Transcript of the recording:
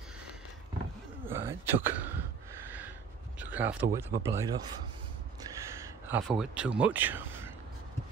Right, took half the width of my blade off. Half a width too much.